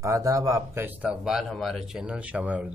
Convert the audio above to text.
आदाब, आपका इस्तकबाल हमारे चैनल शमा उर्दू।